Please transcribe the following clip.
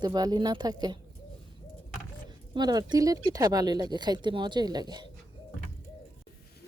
বালি না থাকে। আমার আবার তিলের পিঠা ভালোই লাগে খাইতে, মজাই লাগে।